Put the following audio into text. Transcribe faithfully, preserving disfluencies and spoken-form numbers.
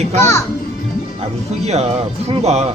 아, 무슨 흙이야. 풀과.